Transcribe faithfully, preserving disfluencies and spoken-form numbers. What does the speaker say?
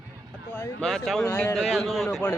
માં ચામુંડી દયા પણ.